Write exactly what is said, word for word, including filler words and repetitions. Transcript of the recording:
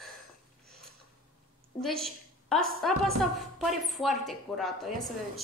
Deci, asta, apa asta pare foarte curată. Ia să vedem.